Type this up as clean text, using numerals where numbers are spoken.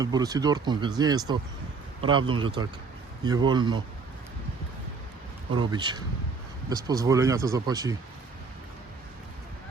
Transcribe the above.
W Borussii Dortmund, więc nie jest to prawdą, że tak nie wolno robić. Bez pozwolenia to zapłaci.